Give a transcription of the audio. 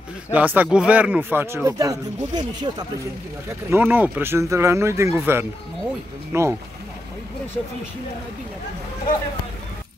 Dar asta guvernul face lucrurile. Păi da, din guvern și ăsta președintele, așa cred. Nu, nu, președintele nu-i din guvern. Nu. Nu. Păi vrem să fie și noi mai bine acum.